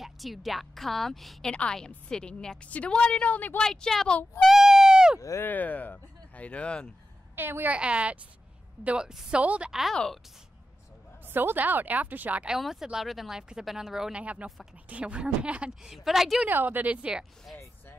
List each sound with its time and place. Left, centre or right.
0.0 s a woman's voice: centre
3.6 s a woman's voice: centre
5.4 s speech: left
7.3 s a woman's voice: right
7.7 s a woman's voice: centre
9.7 s speech: centre
11.2 s a woman's voice: right
12.5 s speech: centre
14.2 s a woman's voice: centre
16.4 s a woman's voice: right